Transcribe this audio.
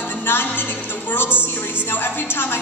In the ninth inning of the World Series. Now every time I